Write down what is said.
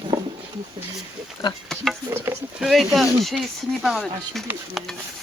Rüveyda şey sini bana ver. Şimdi.